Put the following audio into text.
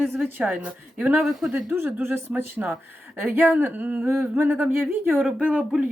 Незвичайно. І вона виходить дуже-дуже смачна. В мене там є відео, робила бульйон.